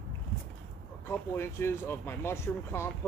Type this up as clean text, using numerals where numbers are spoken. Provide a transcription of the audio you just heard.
A couple inches of my mushroom compost.